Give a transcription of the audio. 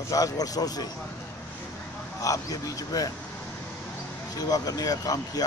50 वर्षों से आपके बीच में सेवा करने का काम किया।